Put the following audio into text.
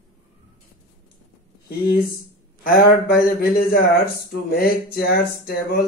He is hired by the villagers to make chairs, table.